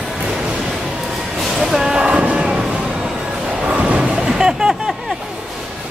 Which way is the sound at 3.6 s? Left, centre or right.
Right.